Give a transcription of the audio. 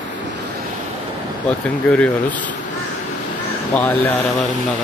Bakın görüyoruz. Mahalle aralarında da.